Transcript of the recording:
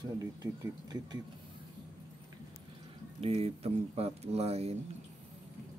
Dititip-titip di tempat lain.